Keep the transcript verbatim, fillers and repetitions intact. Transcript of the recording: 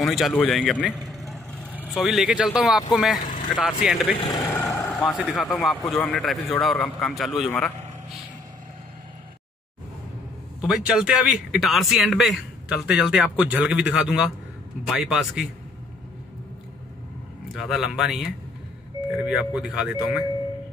दोनों ही चालू हो जाएंगे अपने। सो अभी लेके चलता हूँ आपको मैं इटारसी एंड पे, वहाँ से दिखाता हूँ आपको जो हमने ट्रैफिक जोड़ा और काम, काम चालू है जो हमारा। तो भाई चलते हैं अभी इटारसी एंड पे, चलते चलते आपको झलक भी दिखा दूंगा बाईपास की। ज़्यादा लंबा नहीं है फिर भी आपको दिखा देता हूँ मैं।